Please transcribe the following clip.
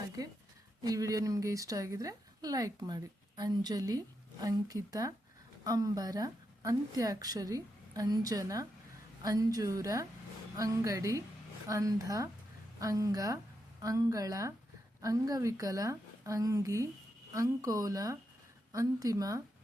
ಹಾಗೆ ಈ ವಿಡಿಯೋ ನಿಮಗೆ ಇಷ್ಟ ಆಗಿದ್ರೆ ಲೈಕ್ ಮಾಡಿ. ಅಂಜಲಿ, ಅಂಕಿತ, ಅಂಬರ, ಅಂತ್ಯಾಕ್ಷರಿ, ಅಂಜನ, ಅಂಜೂರ, ಅಂಗಡಿ, ಅಂಧ, ಅಂಗ, ಅಂಗಳ, ಅಂಗವಿಕಲ, ಅಂಗಿ, ಅಂಕೋಲ, ಅಂತಿಮ.